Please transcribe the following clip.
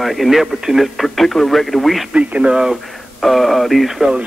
In this particular record that we speaking of, these fellas.